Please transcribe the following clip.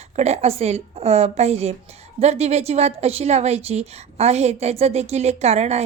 असेल पाहिजे. जर दिव्याची वात अशी लावायची आहे त्याचं देखील एक कारण आहे.